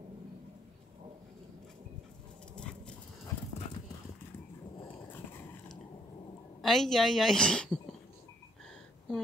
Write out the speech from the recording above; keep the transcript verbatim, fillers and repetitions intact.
Ay, ay, ay.